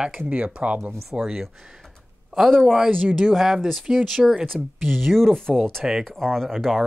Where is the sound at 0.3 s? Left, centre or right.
Right.